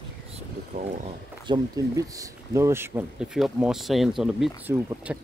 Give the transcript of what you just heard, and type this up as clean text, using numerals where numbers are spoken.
So they call Jomtien Beach nourishment. They fill up more sands on the beach to protect.